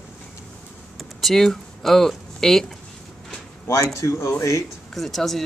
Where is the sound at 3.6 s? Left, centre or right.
Left.